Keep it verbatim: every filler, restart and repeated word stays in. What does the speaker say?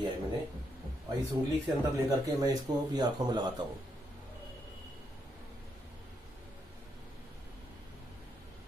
है मैंने, और इस उंगली से अंदर लेकर के मैं इसको भी आंखों में लगाता हूँ।